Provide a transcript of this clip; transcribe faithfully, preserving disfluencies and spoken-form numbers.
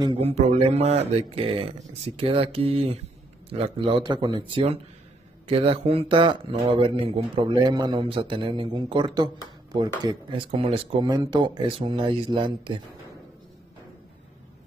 Ningún problema de que si queda aquí la, la otra conexión queda junta, no va a haber ningún problema, no vamos a tener ningún corto, porque es como les comento, es un aislante.